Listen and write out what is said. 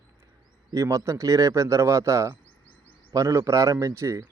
ఈ మొత్తం క్లియర్ అయిపోయిన తర్వాత పనులు ప్రారంభించి.